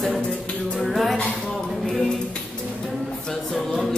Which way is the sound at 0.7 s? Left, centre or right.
Centre.